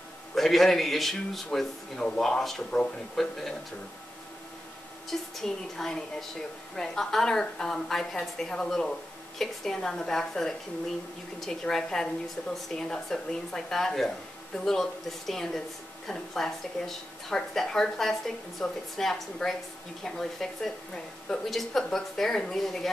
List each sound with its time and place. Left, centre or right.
0.3 s a woman's voice: centre
5.1 s a woman's voice: centre